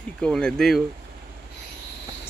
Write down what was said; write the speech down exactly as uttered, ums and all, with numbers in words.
Y como les digo,